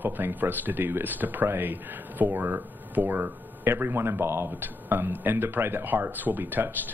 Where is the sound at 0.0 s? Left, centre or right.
Right.